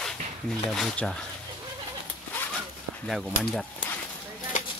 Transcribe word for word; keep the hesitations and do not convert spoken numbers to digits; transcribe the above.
Ini dia bocah. Jago manjat.